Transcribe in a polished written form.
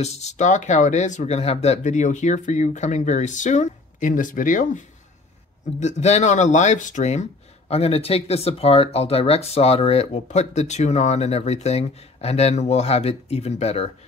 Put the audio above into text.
Just stock how it is. We're going to have that video here for you coming very soon in this video. Then on a live stream, I'm going to take this apart, I'll direct solder it, we'll put the tune on and everything, and then we'll have it even better.